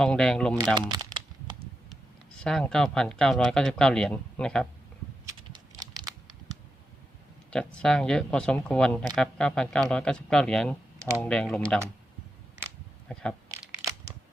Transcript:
องแดงลมดำ สร้าง 9,999 เหรียญนะครับ จัดสร้างเยอะพอสมควรนะครับ 9,999 เหรียญทองแดงลมดำนะครับ